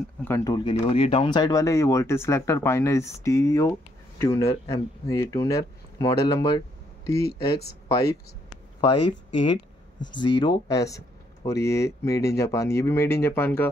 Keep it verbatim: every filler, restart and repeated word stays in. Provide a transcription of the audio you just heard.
Control के लिए। और ये डाउन साइड वाले ये voltage selector Pioneer stereo tuner, ये tuner model number T X five five eight zero S और ये मेड इन जापान, ये भी मेड इन जापान का।